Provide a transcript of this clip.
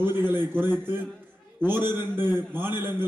தொகுதிகளை குறைத்து ஓரிரண்டு மாநிலங்கள்.